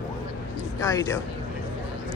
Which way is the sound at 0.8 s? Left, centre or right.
Centre.